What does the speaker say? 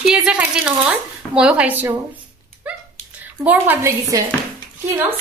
সিয়ে যে খাইছে নহয়, ময়ো খাইছো, বৰ সোৱাদ লাগিছে। কি ন?